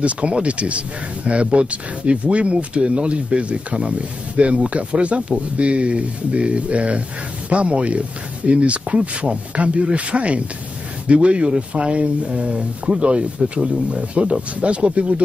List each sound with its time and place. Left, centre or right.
0.0 s speech: right